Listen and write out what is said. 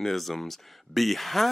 Behind.